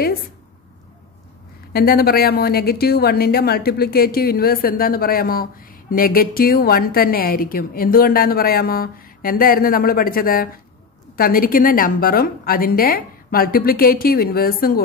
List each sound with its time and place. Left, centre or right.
1.7 s speech: left